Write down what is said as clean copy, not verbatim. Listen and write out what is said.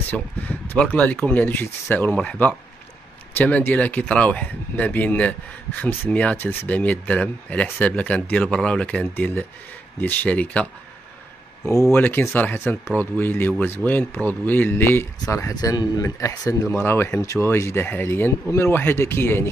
تبارك الله عليكم. اللي عنده شي تساؤل مرحبا. الثمن ديالها كيتراوح ما بين 500 حتى 700 درهم على حساب لا كانت ديال برا ولا كانت ديال الشركة. ولكن صراحة produit اللي هو زوين، produit اللي صراحة من أحسن المراوح المتواجدة حاليا، ومروحه ذكية يعني.